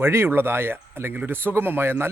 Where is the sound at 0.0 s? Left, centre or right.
Right.